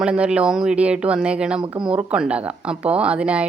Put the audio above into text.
നമ്മളിന്നൊരു long video ആയിട്ട് വന്നേക്കാണ്. നമുക്ക് മുറുക്കുണ്ടാകാം. അപ്പോൾ അതിനായിട്ട്.